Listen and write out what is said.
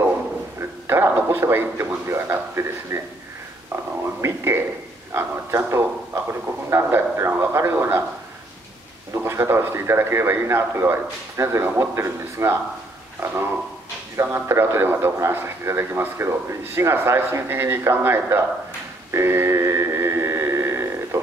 ただ残せばいいってもんではなくてですね、見てちゃんと、あ、これ古墳なんだっていうのが分かるような残し方をしていただければいいなとは常々思ってるんですが、時間があったら後でまたお話しさせていただきますけど、市が最終的に考えた、